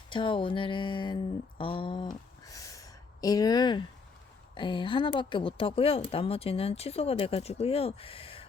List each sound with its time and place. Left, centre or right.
0.1 s speech: left
2.5 s a sound: centre
4.5 s speech: centre